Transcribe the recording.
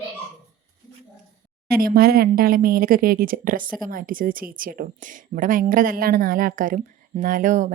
അനിയന്മാരെ രണ്ടാളെ മേലൊക്കെ കഴുകി ഡ്രസ്സൊക്കെ മാറ്റിച്ചത് ചേച്ചി കേട്ടോ. ഇവിടെ ഭയങ്കര തല്ലാണ് നാലാൾക്കാരും. എന്നാലോ.